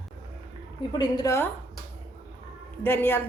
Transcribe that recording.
ఇప్పుడు ఇందులో ధనియాలు.